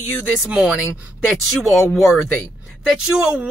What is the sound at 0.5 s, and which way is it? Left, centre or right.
Speech, centre.